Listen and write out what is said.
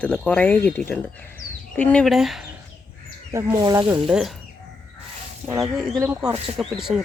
കുറേ കിട്ടിയിട്ടുണ്ട്. പിന്നെ ഇവിടെ മുളകുണ്ട്. മുളക് ഇതിലും കുറച്ചൊക്കെ പിടിച്ച്.